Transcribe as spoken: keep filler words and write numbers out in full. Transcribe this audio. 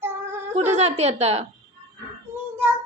कुठे जाते आता?